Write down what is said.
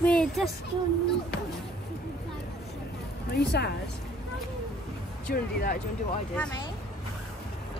We're just Are you sad? Do you want to do that? Do you want to do what I did? Tammy?